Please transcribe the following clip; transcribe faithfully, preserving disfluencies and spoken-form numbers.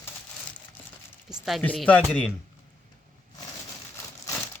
Pista green. Pista green.